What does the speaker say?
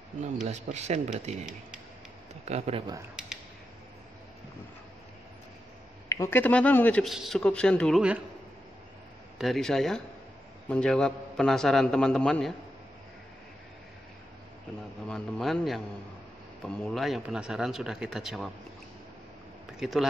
16% berarti ini. Apakah berapa? Oke teman-teman, mungkin cukup sekian dulu ya dari saya menjawab penasaran teman-teman ya. Teman-teman yang pemula yang penasaran sudah kita jawab. Begitulah.